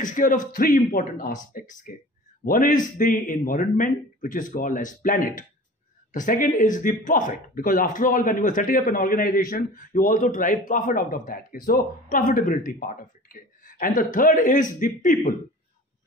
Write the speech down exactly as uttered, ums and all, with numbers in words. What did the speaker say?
Care of three important aspects. Okay? One is the environment, which is called as planet. The second is the profit, because after all, when you are setting up an organization, you also derive profit out of that. Okay? So profitability part of it. Okay? And the third is the people.